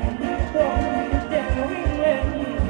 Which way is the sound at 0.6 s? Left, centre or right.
Centre.